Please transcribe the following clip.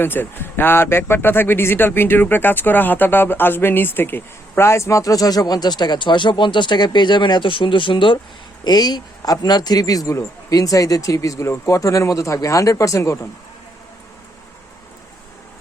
আর ব্যাকপার্টটা থাকবে ডিজিটাল প্রিন্টের উপরে কাজ করা, হাতাটা আসবে নিচ থেকে। প্রাইস মাত্র 650 টাকা। 650 টাকায় পেয়ে যাবেন এত সুন্দর সুন্দর এই আপনার থ্রি পিসগুলো, বিন সাইজের থ্রি পিসগুলো কটনের মধ্যে থাকবে, 100% কটন।